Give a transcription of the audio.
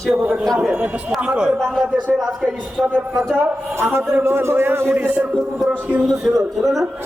সে হবে কাফের। আমাদের বাংলাদেশের আজকে ইসলামের প্রচার, আমাদের পূর্বপুরুষ হিন্দু ছিল, ছিল না?